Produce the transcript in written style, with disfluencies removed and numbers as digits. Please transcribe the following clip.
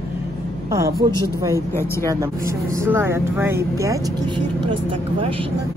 А, вот же 2,5 рядом. В общем, взяла я 2,5 кефир Простоквашино.